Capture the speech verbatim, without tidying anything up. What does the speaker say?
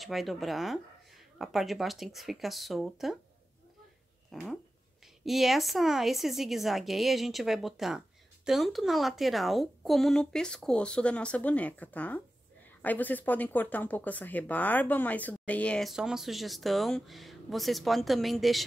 Vai dobrar, a parte de baixo tem que ficar solta, tá? E essa, esse zigue-zague aí, a gente vai botar tanto na lateral como no pescoço da nossa boneca, tá? Aí, vocês podem cortar um pouco essa rebarba, mas isso daí é só uma sugestão. Vocês podem também deixar.